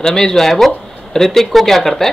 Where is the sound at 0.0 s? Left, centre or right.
Centre.